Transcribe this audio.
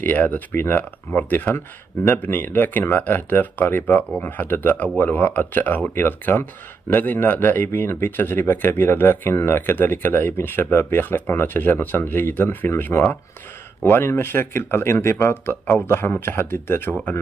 إعادة بناء، مردفا: نبني لكن مع أهداف قريبة ومحددة، أولها التأهل إلى الكان. لدينا لاعبين بتجربة كبيرة لكن كذلك لاعبين شباب يخلقون تجانسا جيدا في المجموعة. وعن المشاكل الانضباط، أوضح المتحدث ذاته أن.